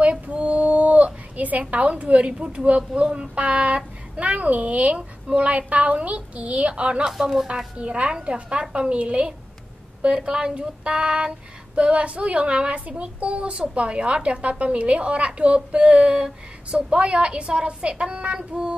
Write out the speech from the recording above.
Bu, isih tahun 2024. Nanging mulai tahun niki ana pemutakhiran daftar pemilih berkelanjutan. Bawaslu yo ngawasi niku supaya daftar pemilih ora dobel, supaya iso resik tenan, Bu.